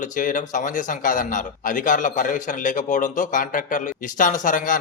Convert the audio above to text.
చేయడం సమంజసం కాదన్నారు. అధికారుల పర్యవేక్షణ లేకపోవడంతో కాంట్రాక్టర్లు ఇష్టానుసారంగా